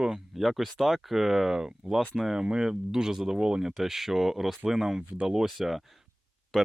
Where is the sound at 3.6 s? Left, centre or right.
Centre.